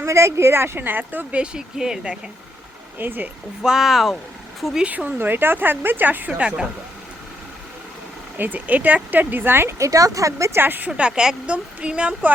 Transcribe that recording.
ক্যামেরায় ঘের আসে না, এত বেশি ঘের দেখেন। এই যে ওয়াও, খুবই সুন্দর। এটাও থাকবে 400 টাকা। এই যে এটা একটা ডিজাইন, এটাও থাকবে 400 টাকা, একদম প্রিমিয়াম।